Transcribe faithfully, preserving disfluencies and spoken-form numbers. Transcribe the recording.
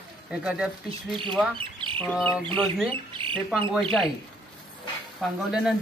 एखाद्या पिशवी किंवा ग्लोव्हने ते पांगवायचे आहे. पांगवल्यानंतर.